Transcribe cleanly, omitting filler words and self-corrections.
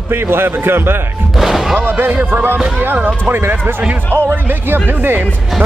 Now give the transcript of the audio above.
People haven't come back. Well, I've been here for about maybe, I don't know, 20 minutes. Mr. Hughes already making up new names.